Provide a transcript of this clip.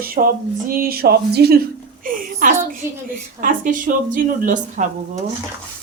সবজি সবজি আজকে সবজি নুডলস খাবো গো।